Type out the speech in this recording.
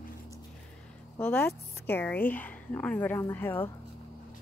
Well, that's scary. I don't want to go down the hill.